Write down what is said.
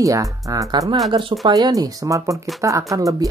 Ya, nah karena agar supaya nih smartphone kita akan lebih